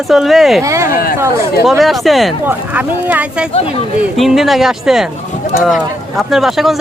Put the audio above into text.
চলবে? হ্যাঁ, চলে। কবে আসছেন? আমি আইসাই 3 দিন। 3 দিন আগে আসছেন। ও, আপনার বাসা কোন?